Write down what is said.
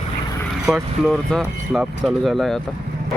First फ्लोअरचा slab चालू झाला आहे आता.